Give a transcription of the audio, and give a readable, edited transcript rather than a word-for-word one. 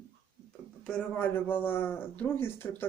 Перевалювала другий.